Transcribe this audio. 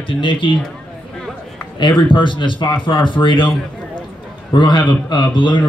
To Nikki, every person that's fought for our freedom. We're going to have a balloon.